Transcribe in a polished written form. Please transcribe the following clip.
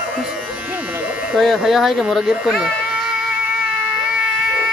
Kaya hayahay kay murag aircon ba?